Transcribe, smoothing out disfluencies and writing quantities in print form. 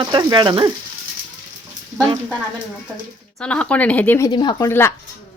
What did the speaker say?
ಮತ್ತೆ ಬೇಡನ? ಬಂದು ತಿಂತಾನ ಆಮೇಲೆ. ಸಣ್ಣ ಹಾಕೊಂಡೇನಿ, ಹೆದಿಮ್ ಹೆದಿಮ್ ಹಾಕೊಂಡಿಲ್ಲ.